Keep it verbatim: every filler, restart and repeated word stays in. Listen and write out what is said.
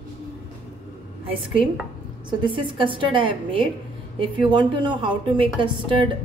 Ice cream. So this is custard I have made. If you want to know how to make custard,